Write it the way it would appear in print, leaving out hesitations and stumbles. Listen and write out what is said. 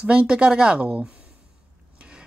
20 cargado.